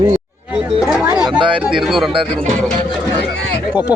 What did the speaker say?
2200, 2300 രൂപ.